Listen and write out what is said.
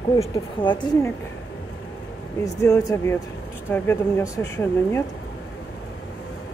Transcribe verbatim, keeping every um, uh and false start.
Кое-что в холодильник и сделать обед. Потому что обеда у меня совершенно нет.